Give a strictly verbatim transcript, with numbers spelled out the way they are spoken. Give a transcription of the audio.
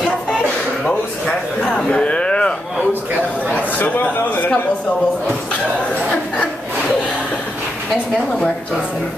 Cafe? Moe's Cafe. Yeah. Moe's Cafe. So well known that a couple of syllables. Nice mandolin work, Jason.